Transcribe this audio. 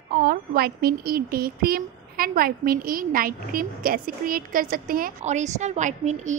और vitamin E day cream and vitamin E night cream कैसे create कर सकते हैं। Original vitamin E.